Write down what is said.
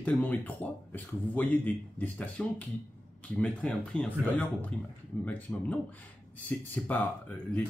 Tellement étroit. Est-ce que vous voyez des stations qui mettraient un prix inférieur au prix maximum? Non. C'est pas les,